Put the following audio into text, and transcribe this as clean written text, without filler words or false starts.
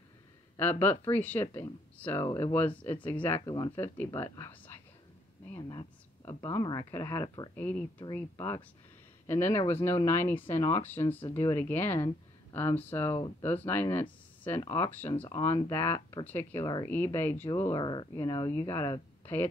But free shipping. So it's exactly $150, but I was like, man, that's a bummer. I could have had it for 83 bucks. And then there was no 90-cent auctions to do it again. So those 90-cent auctions on that particular eBay jeweler, you know, you got to pay